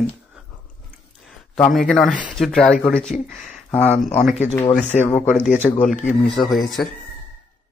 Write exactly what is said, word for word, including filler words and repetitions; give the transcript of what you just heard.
তো আমি এখানে অনেক কিছু ট্রাই করেছি, অনেক কিছু অনেক সেভও করে দিয়েছে, গোল কি মিসও হয়েছে।